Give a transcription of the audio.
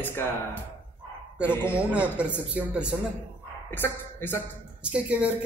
Pero como una percepción personal. Exacto, exacto. Es que hay que ver.